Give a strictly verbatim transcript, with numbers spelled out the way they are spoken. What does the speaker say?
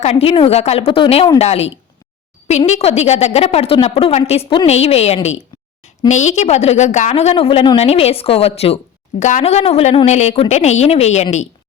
కంటిన్యూగా కలుపుతూనే ఉండాలి. పిండి కొద్దిగా దగ్గర పడుతున్నప్పుడు one tea spoon నెయ్యి వేయండి. నెయ్యికి బదులుగా గానుగ నువ్వుల నూనెని వేసుకోవచ్చు. గానుగ నువ్వుల నూనె లేకుంటే నెయ్యిని వేయండి.